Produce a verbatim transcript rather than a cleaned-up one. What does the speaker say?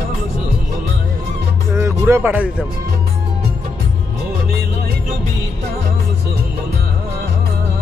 ঘুরে পাঠিয়ে দিতাম।